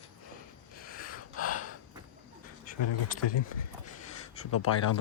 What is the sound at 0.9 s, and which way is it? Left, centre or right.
Gasp, left.